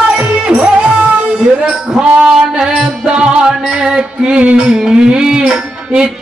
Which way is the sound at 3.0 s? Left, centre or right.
Centre.